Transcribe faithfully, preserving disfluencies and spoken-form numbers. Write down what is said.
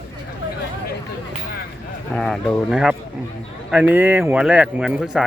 อ่าดูนะครับอืมอันนี้หัวแรกเหมือนพฤกษา